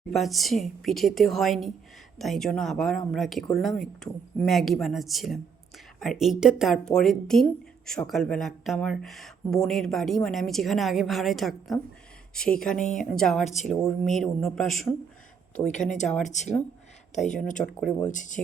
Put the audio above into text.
পাচ্ছে, পিঠেতে হয়নি, তাই জন্য আবার আমরা কী করলাম, একটু ম্যাগি বানাচ্ছিলাম। আর এইটা তারপরের দিন সকালবেলা একটা আমার বোনের বাড়ি, মানে আমি যেখানে আগে ভাড়ায় থাকতাম সেইখানেই যাওয়ার ছিল, ওর মেয়ের অন্নপ্রাশন, তো ওইখানে যাওয়ার ছিল, তাই জন্য চট করে বলছি যে।